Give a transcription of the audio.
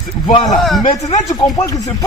Voilà. Maintenant, tu comprends que c'est pas.